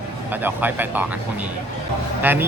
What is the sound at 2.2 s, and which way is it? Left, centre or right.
Speech, centre.